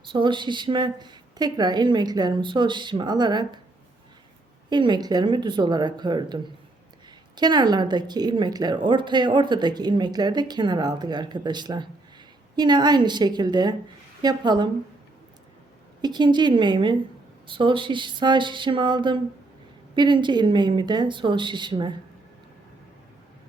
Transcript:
Sol şişime, tekrar ilmeklerimi sol şişime alarak ilmeklerimi düz olarak ördüm. Kenarlardaki ilmekler ortaya, ortadaki ilmekler de kenara aldık arkadaşlar. Yine aynı şekilde yapalım. İkinci ilmeğimi sağ şişime aldım. Birinci ilmeğimi de sol şişime.